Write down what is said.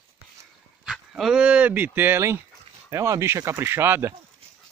Ê, bitela, hein? É uma bicha caprichada.